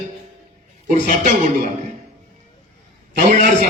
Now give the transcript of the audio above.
ஒரு சட்டம் கொண்டு வாங்க. தமிழ்நாடு.